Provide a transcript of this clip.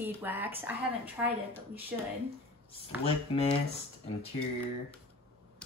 Wax. I haven't tried it, but we should. Slick Mist, interior.